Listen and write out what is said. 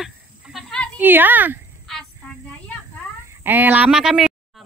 4 hari? Iya. Astaga, iya kah? Lama kami.